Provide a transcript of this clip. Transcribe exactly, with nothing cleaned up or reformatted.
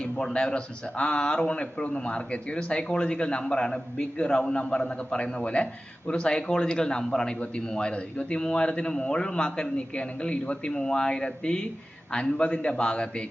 Important ആയ ഒരു resistance. ആ ആറ് വൺ എപ്പോഴും ഒന്ന് മാർക്ക് ചെയ്യുക. ഒരു സൈക്കോളജിക്കൽ നമ്പറാണ്, big round number എന്നൊക്കെ പറയുന്ന പോലെ ഒരു സൈക്കോളജിക്കൽ നമ്പറാണ് ഇരുപത്തി മൂവായിരം. ഇരുപത്തി മൂവായിരത്തിന് മുകളിൽ മാർക്കറ്റ് നിൽക്കുകയാണെങ്കിൽ ഇരുപത്തി മൂവായിരത്തി അൻപതിന്റെ ഭാഗത്തേക്ക്.